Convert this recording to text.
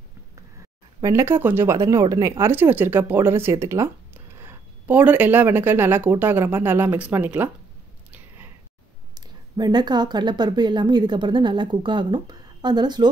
வெண்டைக்காய் கொஞ்சம் வதங்கின உடனே அரைச்சி வச்சுருக்க பவுடரை சேர்த்துக்கலாம். பவுடர் எல்லா வெண்டைக்காயும் நல்லா கோட்டாகிற மாதிரி நல்லா மிக்ஸ் பண்ணிக்கலாம். வெண்டைக்காய், கடலைப்பருப்பு எல்லாமே இதுக்கப்புறம் தான் நல்லா குக் ஆகணும். அதனால் ஸ்லோ